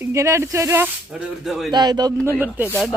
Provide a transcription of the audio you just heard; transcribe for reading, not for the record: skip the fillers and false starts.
ഇങ്ങനെ അടിച്ചു വരുവാ. ഇതൊന്നും വൃത്തിയില്ല.